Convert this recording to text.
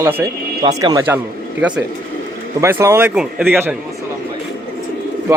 আছে, তো আজকে আমরা জানবো, ঠিক আছে? তো ভাই, সালাম আলাইকুম, এদিকে আসেন। তো।